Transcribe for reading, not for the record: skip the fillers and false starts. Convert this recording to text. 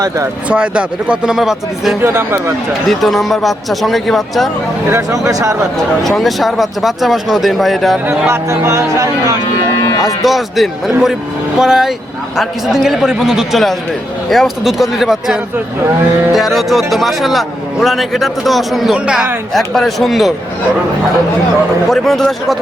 6 দাঁত। এটা কত নম্বর বাচ্চা দিছে? দ্বিতীয় নাম্বার বাচ্চা। দ্বিতীয় নাম্বার বাচ্চা। সঙ্গে কি বাচ্চা? এটা সঙ্গে ষাঁড় বাচ্চা। সঙ্গে ষাঁড় বাচ্চা। বাচ্চা বয়স কত দিন ভাই এটা? বাচ্চার বয়স আজ 10 দিন। আজ 10 দিন, মানে প্রায় আর কিছুদিন গেলে পরিপূর্ণ দুধ চলে আসবে। এই অবস্থা দুধ কত লিটার পাচ্ছেন? 13-14। মাশাআল্লাহ, ওলানে গেটআপ তো অসুন্দর, একবারে সুন্দর। পরিপূর্ণ দুধ আসলে কত?